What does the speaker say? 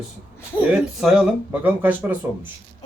Evet, sayalım. Bakalım kaç parası olmuş.